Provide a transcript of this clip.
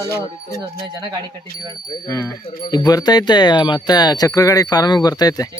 10ರಿಂದ 15 ಜನ ಗಾಡಿ ಕಟ್ಟಿದೀವಿ ಅಣ್ಣ. ಈಗ ಬರ್ತೈತೆ ಮತ್ತೆ ಚಕ್ರ ಗಾಡಿಗೆ ಫಾರ್ಮಿಗೆ ಬರ್ತೈತೆ.